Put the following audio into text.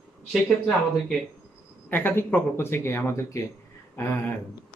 সেক্ষেত্রে আমাদেরকে একাধিক প্রকল্প থেকে আমাদেরকে।